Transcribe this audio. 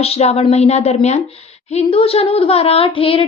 શ્રાવણ મહિના દરમિયાન હિન્દુજનો દ્વારા ઠેર.